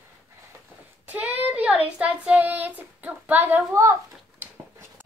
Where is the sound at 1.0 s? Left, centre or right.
Right.